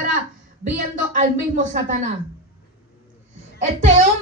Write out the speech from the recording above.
Viendo al mismo Satanás. Este hombre.